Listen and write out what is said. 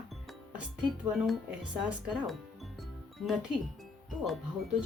અસ્તિત્વનો અહેસાસ કરાવો. નથી તો અભાવ તો.